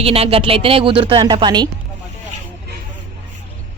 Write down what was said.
నాకు గట్లయితేనే కుదురుతుందంట పని.